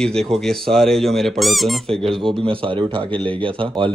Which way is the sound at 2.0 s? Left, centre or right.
Right.